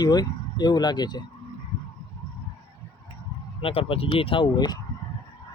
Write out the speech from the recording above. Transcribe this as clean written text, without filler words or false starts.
હોય એવું લાગે છે, નકર પછી જે થવું હોય.